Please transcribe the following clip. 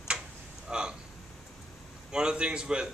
One of the things with